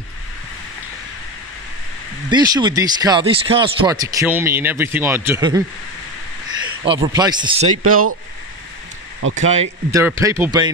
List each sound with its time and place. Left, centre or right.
2.2 s speech: centre
6.8 s speech: centre
7.7 s speech: right
9.2 s speech: right
9.8 s speech: centre